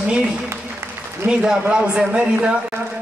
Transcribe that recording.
Mii de aplauze merită.